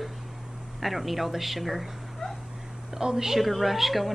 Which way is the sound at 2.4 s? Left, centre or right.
Right.